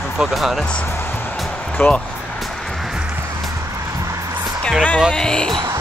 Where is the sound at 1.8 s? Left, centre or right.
Left.